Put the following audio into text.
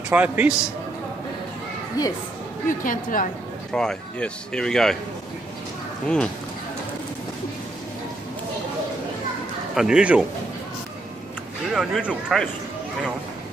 Try a piece? Yes, you can try. Try, yes, here we go. Unusual. Really unusual taste. Hang on.